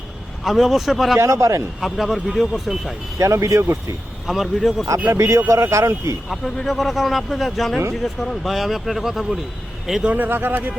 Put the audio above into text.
আমি অবশ্যই পারি। কেন পারেন? আপনি আবার ভিডিও করছেন তাই। কেন ভিডিও করছি? আমার ভিডিও করছেন। আপনার ভিডিও করার কারণ কি? আপনার ভিডিও করার কারণ আপনি জানেন, জিজ্ঞেস করেন। ভাই, আমি আপনার একটা কথা বলি, এই ধরনের রাগারাগি।